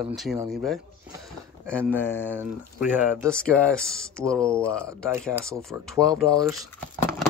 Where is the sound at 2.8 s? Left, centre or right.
Centre.